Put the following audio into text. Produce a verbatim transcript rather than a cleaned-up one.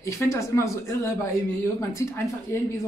Ich finde das immer so irre bei Emilio. Man zieht einfach irgendwie so